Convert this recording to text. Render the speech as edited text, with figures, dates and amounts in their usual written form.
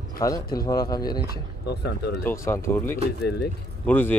Qani, telefon raqam beringchi. 94 94lik 150 150.